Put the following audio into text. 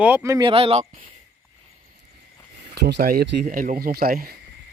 บไม่มีอะไรหรอก สงสัย FC ไอ้หลงสงสัย